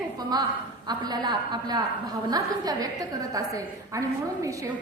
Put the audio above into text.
उपमा आपल्याला आपल्या भावनातून त्या व्यक्त करत असेल. आणि म्हणून मी शेवटी.